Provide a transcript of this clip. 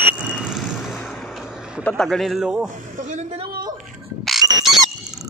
Puta, tagal nila loko. Tagal ng dalawa oh.